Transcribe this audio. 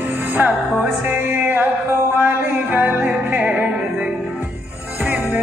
आंखों से ये आंखों वाली गल कहन दे। दिल।